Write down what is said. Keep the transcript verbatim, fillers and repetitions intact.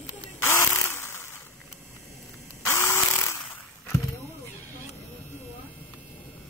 네, 영어로 뭐죠? 영어.